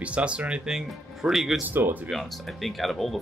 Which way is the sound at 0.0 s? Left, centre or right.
Centre.